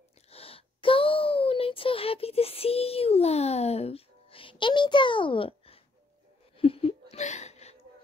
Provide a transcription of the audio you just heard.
Gon, I'm so happy to see you, love. And me too.